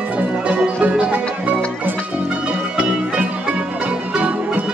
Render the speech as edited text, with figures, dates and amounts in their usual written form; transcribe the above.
(no speech)